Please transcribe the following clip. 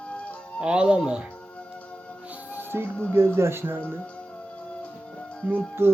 Ağlama. Sil bu gözyaşlarını. Mutlu.